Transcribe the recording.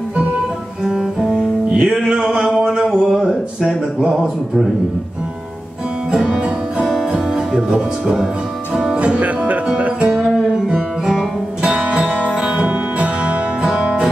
You know, I wonder what Santa Claus will bring. Ihr lacht's gar nicht.